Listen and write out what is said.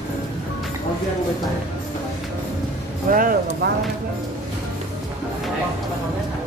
เอาเสื้อกูไปใส่ เออกลับบ้านแล้วนะเพื่อน